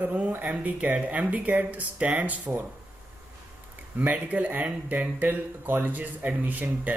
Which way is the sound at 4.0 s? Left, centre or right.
Right.